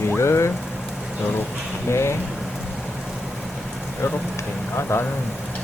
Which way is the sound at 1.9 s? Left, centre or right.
Left.